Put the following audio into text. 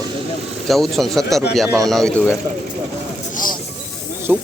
1417 રૂપિયા ભાવ નવી તુવેર.